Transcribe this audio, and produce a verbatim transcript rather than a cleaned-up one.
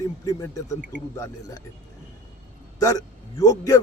Implementation सुरू झालेलं आहे. तर योग्य.